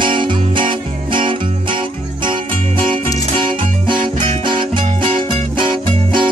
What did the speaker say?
(no speech)